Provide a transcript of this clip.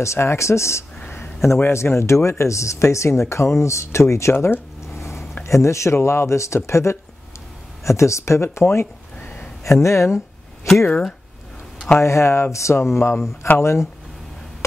This axis, and the way I was going to do it is facing the cones to each other, and this should allow this to pivot at this pivot point. And then here I have some Allen.